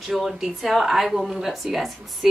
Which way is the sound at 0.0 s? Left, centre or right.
Centre.